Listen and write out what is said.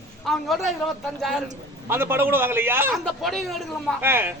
அவன் சொல்ற 25,000. அந்த படம் கூட வாங்கலையா? அந்த புடவையும் எடுக்கலாமா?